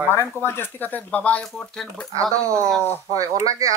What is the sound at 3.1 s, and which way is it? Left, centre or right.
Speech, right.